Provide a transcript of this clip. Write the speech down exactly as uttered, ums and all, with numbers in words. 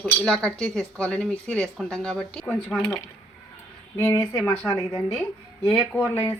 ఇలా కట్ చేసి వేసుకోవాలండి, మిక్సీలో వేసుకుంటాం కాబట్టి. కొంచెం అల్లం. నేను వేసే మసాలా ఇదండి. ఏ కూరలైనా.